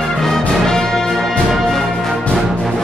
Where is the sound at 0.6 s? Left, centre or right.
Centre.